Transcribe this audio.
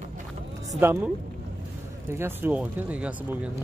Sizdanmi? Egasi yo'q ekan, egasi bo'lganda.